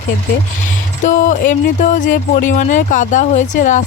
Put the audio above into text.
খেতে। তো এমনিতেও যে পরিমাণের কাদা হয়েছে।